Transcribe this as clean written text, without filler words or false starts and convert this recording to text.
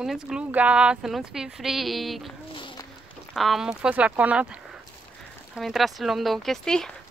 Puneți gluga, să nu-ți fie frig. Am fost la Conad, am intrat să luăm două chestii.